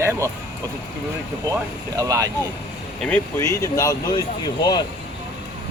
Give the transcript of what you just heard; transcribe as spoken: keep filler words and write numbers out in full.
Йдемо, ось тут такі великі гори, це Аланії. І ми поїдемо на одну із цих гор.